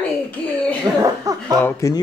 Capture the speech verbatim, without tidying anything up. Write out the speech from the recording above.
Mickey. Well, can you?